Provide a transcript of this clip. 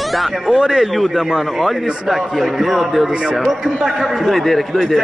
Da orelhuda, mano. Olha isso daqui, mano. Meu Deus do céu. Que doideira, que doideira.